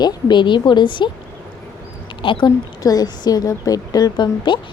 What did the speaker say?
বেরিয়ে পড়েছি। এখন চলে এসেছি হলো পেট্রোল পাম্পে।